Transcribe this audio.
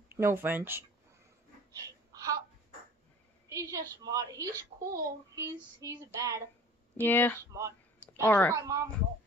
No offense. How? He's just smart. He's cool. He's bad. Yeah. He's smart. That's Alright. My mom.